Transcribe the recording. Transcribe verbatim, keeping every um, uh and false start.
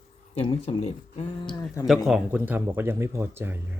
ยังไม่สำเร็จอ่าทำไง เจ้าของคนทำบอกว่ายังไม่พอใจอะ